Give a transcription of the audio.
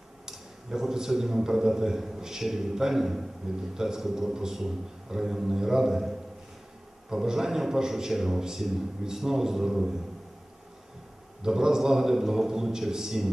Я хочу сьогодні вам передати щирі вітання від депутатського корпусу районної ради. Побажання в першу чергу всім міцного здоров'я, добра, злагоди, благополуччя всім.